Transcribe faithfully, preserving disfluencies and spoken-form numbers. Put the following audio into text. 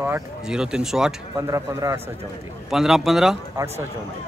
आठ जीरो तीन सौ आठ पंद्रह पंद्रह आठ सौ चौंतीस। पंद्रह पंद्रह आठ सौ चौंतीस।